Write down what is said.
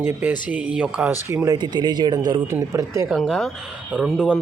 చెప్పేసి ఈ యొక్క స్కీములు అయితే తెలియజేయడం జరుగుతుంది. ప్రత్యేకంగా 200.